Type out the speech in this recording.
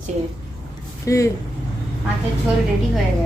কি? মাছের ঝোল রেডি হয়ে গেছে।